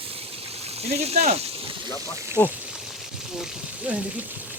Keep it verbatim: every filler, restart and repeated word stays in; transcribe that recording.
Hinigit na. Wala pa. Oh. Yan, hinigit.